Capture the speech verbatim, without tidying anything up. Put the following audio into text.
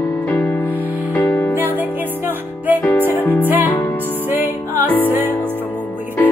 Now there is no better time to save ourselves from what we've